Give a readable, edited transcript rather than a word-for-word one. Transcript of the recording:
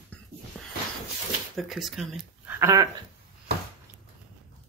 Look who's coming.